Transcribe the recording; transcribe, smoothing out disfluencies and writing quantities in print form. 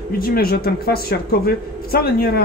Widzimy, że ten kwas siarkowy wcale nie